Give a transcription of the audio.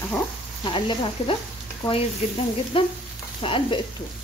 اهو هقلبها كده كويس جدا جدا في قلب التوم.